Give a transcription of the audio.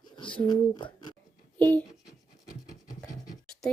Звук. І.